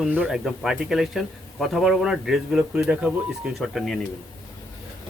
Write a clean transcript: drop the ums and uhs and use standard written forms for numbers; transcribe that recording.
সুন্দর একদম party collection. কথা বলবো না, ড্রেসগুলো খুলে দেখাবো, স্ক্রিনশটটা নিয়ে নেবেন।